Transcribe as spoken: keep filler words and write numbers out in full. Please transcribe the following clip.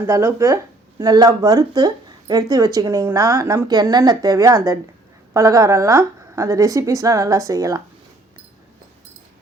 அந்த அளவுக்கு நல்லா வறுத்து எடுத்து வச்சுக்கினிங்கன்னா நமக்கு என்னென்ன தேவையோ அந்த பலகாரம்லாம், அந்த ரெசிபீஸ்லாம் நல்லா செய்யலாம்.